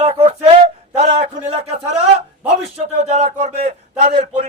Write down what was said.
করছে তারা এখন এলাকা ছাড়া, ভবিষ্যতেও যারা করবে তাদের।